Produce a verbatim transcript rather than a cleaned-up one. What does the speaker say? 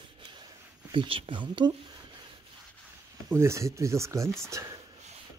Ein bisschen behandeln. Und ihr seht, wie das glänzt.